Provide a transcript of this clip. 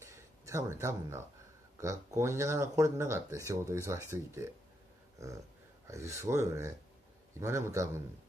多分な、学校になかなか来れてなかった、仕事忙しすぎて。うん。あいつすごいよね。今でも多分、